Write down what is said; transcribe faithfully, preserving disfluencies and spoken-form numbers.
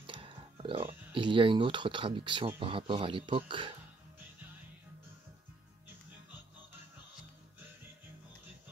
Alors, il y a une autre traduction par rapport à l'époque.